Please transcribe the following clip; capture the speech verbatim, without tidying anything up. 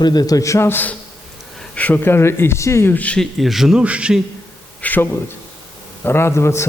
Прийде той час, що каже, і сіючі, і жнущі, що будуть? Радуватися.